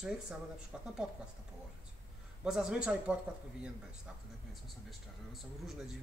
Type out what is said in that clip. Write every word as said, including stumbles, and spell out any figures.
Czy chcemy na przykład na podkład to położyć. Bo zazwyczaj podkład powinien być, tak, tutaj powiedzmy sobie szczerze, bo są różne dziwne.